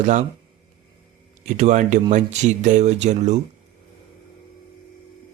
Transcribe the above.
ఇటువంటి మంచి దైవజనులు.